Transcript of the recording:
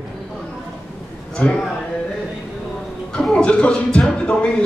See? Come on, just because you tempted don't mean you